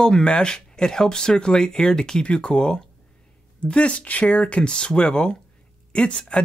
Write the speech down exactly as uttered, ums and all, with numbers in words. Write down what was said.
Mesh, it helps circulate air to keep you cool. This chair can swivel. It's